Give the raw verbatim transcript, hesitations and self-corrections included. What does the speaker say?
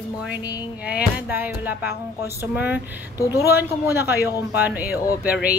Good morning. Ayan, dahil wala pa akong customer, tuturuan ko muna kayo kung paano i-operate.